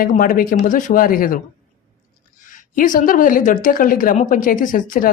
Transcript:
ಮಾಡಬೇಕೆಂಬುದು ಶಿಫಾರಸಿದರು. ಈ ಸಂದರ್ಭದಲ್ಲಿ ದೊಡ್ಡತೇಕಹಳ್ಳಿ ಗ್ರಾಮ ಪಂಚಾಯಿತಿ ಸದಸ್ಯರಾದ.